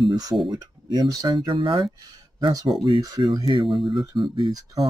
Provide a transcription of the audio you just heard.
Move forward. You understand, Gemini? That's what we feel here when we're looking at these cards.